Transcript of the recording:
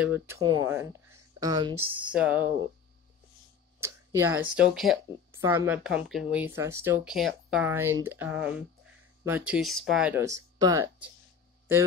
Were torn. So yeah, I still can't find my pumpkin wreath. I still can't find my two spiders, but they